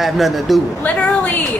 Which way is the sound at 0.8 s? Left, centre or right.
Left.